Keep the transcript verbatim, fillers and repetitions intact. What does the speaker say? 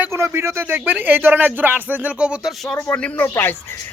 কোনো ভিডিওতে দেখবেন এই ধরনের এক জোড়া আর্চেঞ্জেল কবুতর সর্বনিম্ন প্রাইস।